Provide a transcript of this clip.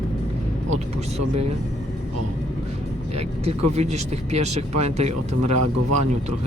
Odpuść sobie. O. Jak tylko widzisz tych pieszych, pamiętaj o tym reagowaniu trochę.